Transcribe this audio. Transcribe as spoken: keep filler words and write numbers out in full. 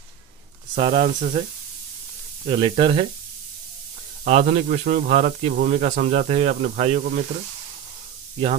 सारांश से लेटर है। आधुनिक विश्व में भारत की भूमिका समझाते हुए अपने भाइयों को मित्र यहाँ।